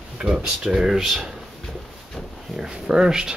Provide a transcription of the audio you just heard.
Go upstairs here first.